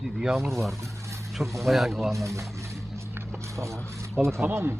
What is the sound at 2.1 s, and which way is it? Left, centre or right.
Speech, right.